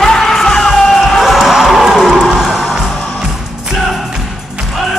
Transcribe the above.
さあ。